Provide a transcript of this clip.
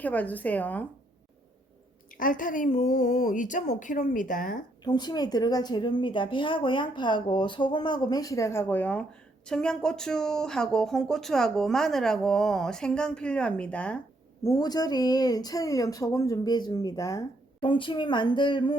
지켜봐 주세요. 알타리 무 2.5kg입니다. 동치미에 들어갈 재료입니다. 배하고 양파하고 소금하고 매실액하고요. 청양고추하고 홍고추하고 마늘하고 생강 필요합니다. 무 절일 천일염 소금 준비해 줍니다. 동치미 만들 무.